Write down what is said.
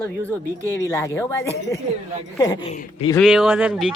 View જો બીકે એવી લાગે હો બાજી. વ્યૂ એવો છે ને.